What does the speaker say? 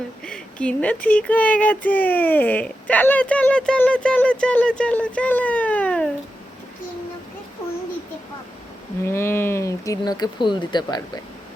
কিন্ন ঠিক হয়ে গেছে। চলো চলো চলো চলো চলো চলো চলো। কিন্নকে ফুল দিতে পারবো। কিন্নকে ফুল দিতে পারবে।